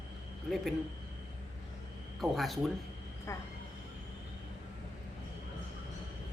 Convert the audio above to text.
ก็เลยเป็น950 ค่ะ